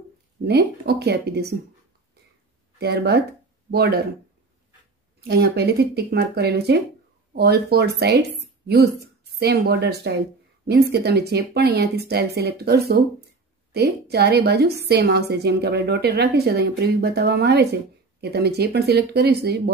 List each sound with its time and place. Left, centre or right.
0.5 s a woman's voice: right
2.8 s a woman's voice: right
5.3 s a woman's voice: right